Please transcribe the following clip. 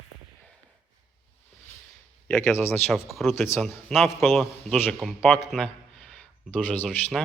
Як я зазначав, крутиться навколо, дуже компактне, дуже зручне.